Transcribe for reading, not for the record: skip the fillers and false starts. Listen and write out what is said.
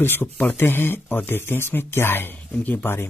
फिर इसको पढ़ते हैं और देखते हैं इसमें क्या है इनके बारे में।